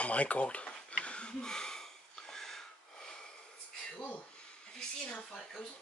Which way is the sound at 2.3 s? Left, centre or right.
Centre.